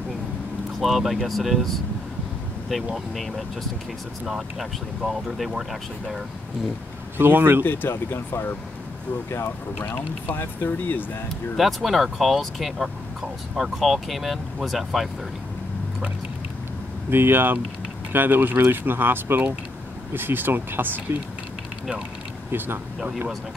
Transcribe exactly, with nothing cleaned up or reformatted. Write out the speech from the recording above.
Club, I guess it is. They won't name it just in case it's not actually involved or they weren't actually there. Mm-hmm. So the one re- think that uh, the gunfire broke out around five thirty? Is that your? That's when our calls came. Our calls. Our call came in was at five thirty. Correct. The um, guy that was released from the hospital, is he still in custody? No. He's not. No, he wasn't in